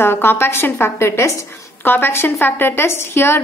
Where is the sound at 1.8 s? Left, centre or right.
Left.